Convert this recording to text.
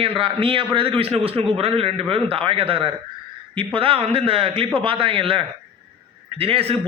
நீ அப்புறம் எதுக்கு விஷ்ணு விஷ்ணு கூப்பிட்றேன்னு சொல்லி ரெண்டு பேரும் தவாய்க்கா தகராறு. இப்போ தான் வந்து இந்த கிளிப்பை பார்த்தாங்கல்ல, தினேஷுக்கு.